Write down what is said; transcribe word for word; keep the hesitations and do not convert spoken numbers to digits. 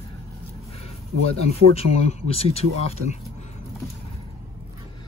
What unfortunately we see too often.